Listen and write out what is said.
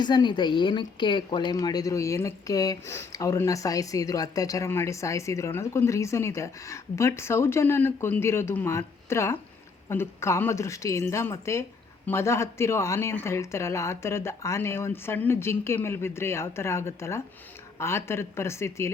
Reason ಇದೆ, ಏನಕ್ಕೆ ಕೊಲೆ ಮಾಡಿದರು, ಏನಕ್ಕೆ ಅವರನ್ನು ಸಾಯಿಸಿದರು, ಅತ್ಯಾಚಾರ ಮಾಡಿ ಸಾಯಿಸಿದರು ಅನ್ನೋದಕ್ಕೊಂದು ರೀಸನ್ ಇದೆ. ಬಟ್ ಸೌಜನ್ಯನ ಕೊಂದಿರೋದು ಮಾತ್ರ ಒಂದು ಕಾಮದೃಷ್ಟಿಯಿಂದ ಮತ್ತು ಮದ ಹತ್ತಿರೋ ಆನೆ ಅಂತ ಹೇಳ್ತಾರಲ್ಲ, ಆ ಥರದ ಆನೆ ಒಂದು ಸಣ್ಣ ಜಿಂಕೆ ಮೇಲೆ ಬಿದ್ದರೆ ಯಾವ ಥರ ಆಗುತ್ತಲ್ಲ, ಆ ಥರದ ಪರಿಸ್ಥಿತಿಯಲ್ಲಿ.